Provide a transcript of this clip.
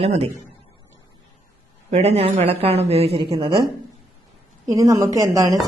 മതി. ഇവിടെ ഞാൻ വിളക്കാണ് ഉപയോഗിച്ചിരിക്കുന്നത്. ഇനി നമുക്ക് എന്താണ്